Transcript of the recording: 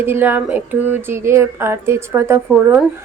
দিলাম একটু জিরে আর তেজপাতা ফোড়ন।